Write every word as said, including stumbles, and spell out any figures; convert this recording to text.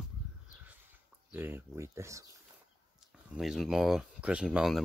Do weed this. There's more Christmas melon.